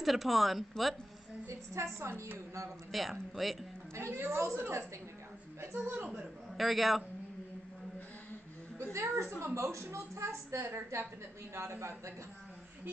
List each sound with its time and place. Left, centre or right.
0.0 s speech: centre
1.5 s a woman's voice: right
2.9 s speech: centre
3.9 s a man's voice: right
5.8 s a man's voice: right
6.0 s a man's voice: centre
6.6 s speech: centre
8.9 s a man's voice: right